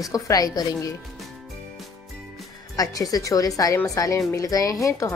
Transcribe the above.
इसको फ्राई करेंगे। अच्छे से छोले सारे मसाले में मिल गए हैं तो।